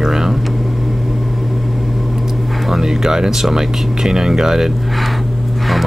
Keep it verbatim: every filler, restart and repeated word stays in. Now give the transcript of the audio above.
Around on the guidance, so my K nine guided on